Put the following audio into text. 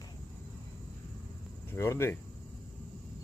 Твердый?